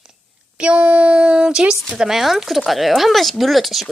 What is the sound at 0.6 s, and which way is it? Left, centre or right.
Speech, right.